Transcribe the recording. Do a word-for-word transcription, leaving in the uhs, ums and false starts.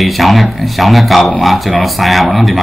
ရောင်းတဲ့ရောင်းတဲ့ကားပေါ်မှာကျွန်တော်တို့ဆိုင်ရပါတော့ဒီမှာ။